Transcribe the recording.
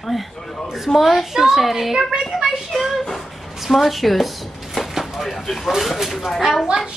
Small shoes, Eric. You're breaking my shoes. Small shoes. I want.